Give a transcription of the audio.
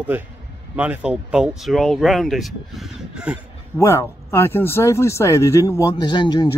The manifold bolts are all rounded. Well, I can safely say they didn't want this engine to